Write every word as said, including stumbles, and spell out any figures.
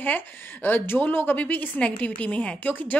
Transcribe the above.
है जो लोग अभी भी इस नेगेटिविटी में हैं, क्योंकि जब।